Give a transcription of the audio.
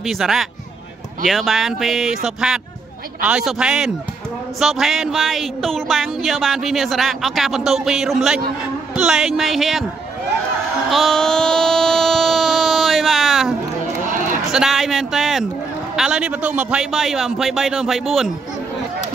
ពីសារៈយើបានពីសុផាត់ឲ្យសុផេនសុផេនវាយទូលបាំងយើបានពីមានសារៈឱកាសបន្ទុកពីរំលេចលេងមេហៀងអូយបាទស្ដាយមែនតែនឥឡូវនេះបន្ទុក23បាទ23ទៅ24។